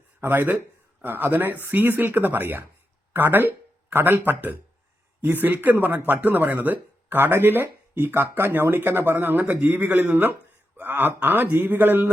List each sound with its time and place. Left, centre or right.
0.2 s speech: right
3.1 s a sound: right
4.3 s speech: right